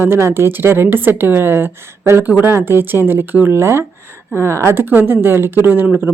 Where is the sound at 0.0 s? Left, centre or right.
Right.